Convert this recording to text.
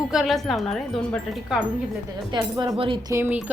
कुकरलाच लावणार आहे. 2 बटाटे काढून घेतले त्याच्यात. त्याचबरोबर इथे मी